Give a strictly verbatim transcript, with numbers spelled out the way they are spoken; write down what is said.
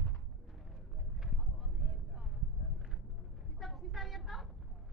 Sisa, sisa yan to?